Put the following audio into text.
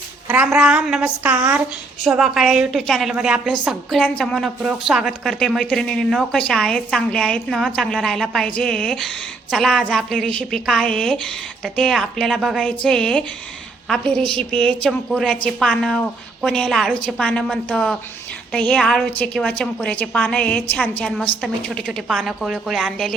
राम राम, नमस्कार. शोभा काळे यूट्यूब चॅनलमध्ये आपलं सगळ्यांचं मनपूर्वक स्वागत करते. मैत्रिणींनो, कशा आहेत? चांगले आहेत ना? चांगलं राहायला पाहिजे. चला, आज आपली रेसिपी काय आहे तर ते आपल्याला बघायचं आहे. आपली रेसिपी आहे चमकुऱ्याचे पानं. कोणी याला आळूचे पानं म्हणतं, तर हे आळूचे किंवा चमकुऱ्याचे पानं आहे. छान छान मस्त मी छोटे छोटे पानं कोवळे कोवळे आणलेले.